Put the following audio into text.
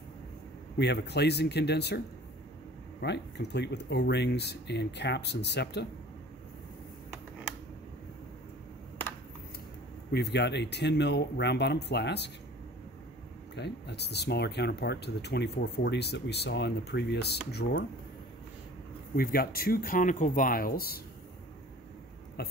We have a Claisen condenser, right, complete with O-rings and caps and septa. We've got a 10 mil round bottom flask. Okay, that's the smaller counterpart to the 2440s that we saw in the previous drawer. We've got two conical vials, a